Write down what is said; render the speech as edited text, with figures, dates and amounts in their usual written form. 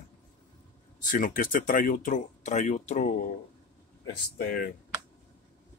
Sino que este trae otro.